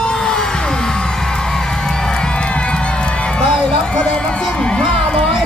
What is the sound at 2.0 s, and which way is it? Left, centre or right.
Crowd, centre.